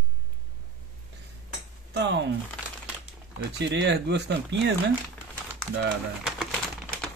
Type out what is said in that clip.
Então, eu tirei as duas tampinhas, né? Da.